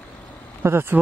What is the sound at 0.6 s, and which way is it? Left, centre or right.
Speech, right.